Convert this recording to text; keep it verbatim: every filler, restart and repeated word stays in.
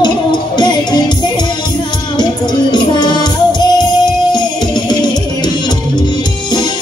ได้เพียงแก้มขาวจะลืมสาวเอ